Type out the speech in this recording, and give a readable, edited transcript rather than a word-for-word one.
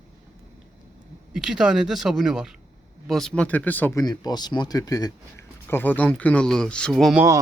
İki tane de sabuni var. Basmatepe sabuni. Basmatepe. Kafadan kınalı. Sıvama.